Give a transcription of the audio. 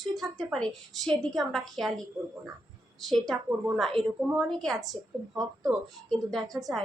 থাকতে পারে, সেদিকে আমরা খেয়ালই করব না, সেটা করব না। এরকমও অনেকে আছে খুব ভক্ত, কিন্তু দেখা যায়।